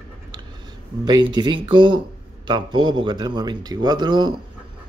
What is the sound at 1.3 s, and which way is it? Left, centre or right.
A man's voice, centre.